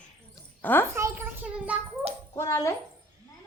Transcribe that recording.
आ? Cycle खेळून दाखवू. कोण आलंय?